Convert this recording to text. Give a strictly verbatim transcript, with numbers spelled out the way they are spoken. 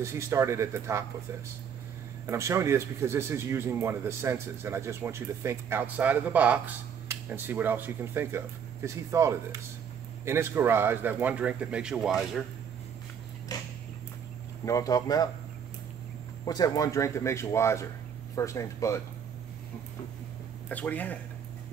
He started at the top with this. And I'm showing you this because this is using one of the senses, and I just want you to think outside of the box and see what else you can think of, because he thought of this. In his garage, that one drink that makes you wiser. You know what I'm talking about? What's that one drink that makes you wiser? First name's Bud. That's what he had.